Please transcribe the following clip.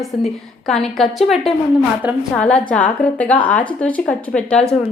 వస్తుంది. కానీ ఖర్చు పెట్టే ముందు మాత్రం చాలా జాగ్రత్తగా ఆచితూచి ఖర్చు పెట్టాల్సి ఉంటుంది.